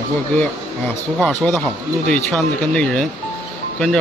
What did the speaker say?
货哥啊，俗话说得好，入对圈子跟对人，跟着。